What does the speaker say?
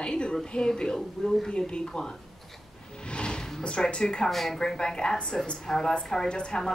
The repair bill will be a big one. Straight to Curry and Greenbank at Surfers Paradise. Curry, just how much?